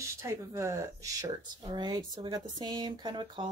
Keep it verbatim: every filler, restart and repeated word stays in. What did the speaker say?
Type of a shirt. All right, so we got the same kind of a collar.